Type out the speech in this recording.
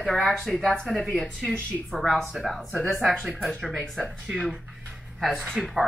They're actually, that's going to be a two sheet for Roustabout. So this actually poster makes up two, has two parts.